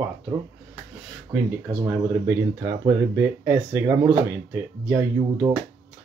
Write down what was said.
4, quindi casomai potrebbe rientrare, potrebbe essere clamorosamente di aiuto.